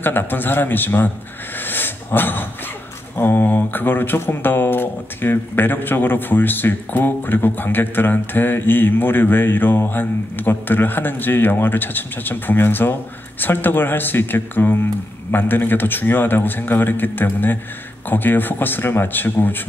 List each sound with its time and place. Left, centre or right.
0.0 s a man's voice: left